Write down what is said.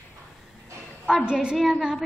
और जैसे ही आप यहाँ पे।